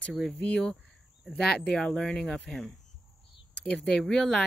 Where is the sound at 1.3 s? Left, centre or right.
Centre.